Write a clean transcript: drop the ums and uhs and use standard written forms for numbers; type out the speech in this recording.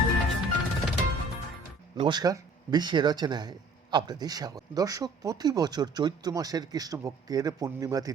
নমস্কার, বিশ্বের রচনায় আপনাদের স্বাগত। দর্শক, প্রতি বছর চৈত্র মাসের কৃষ্ণপক্ষের পূর্ণিমা।